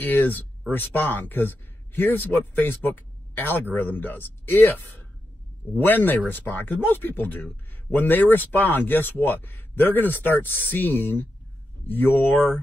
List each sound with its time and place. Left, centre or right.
0.0 s speech: left